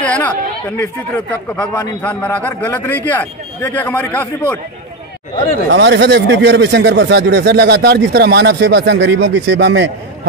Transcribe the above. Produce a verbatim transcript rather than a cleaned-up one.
है ना, तो निश्चित रूप से आपको भगवान इंसान बनाकर गलत नहीं किया। देखिए हमारी खास रिपोर्ट। हमारे साथ F D P Ravishankar प्रसाद जुड़े। सर, लगातार जिस तरह मानव सेवा संघ गरीबों की सेवा में।